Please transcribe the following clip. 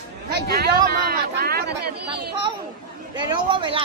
ให้ที่โยมมาทำคนแบบทำของได้รู้ว่าเวลา